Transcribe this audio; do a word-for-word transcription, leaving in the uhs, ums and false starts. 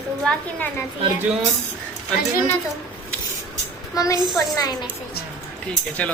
બાકીના નથી. અર્જુન. અર્જુન નતો, મમ્મીના ફોનમાં મેસેજ. ठीक है, चलो.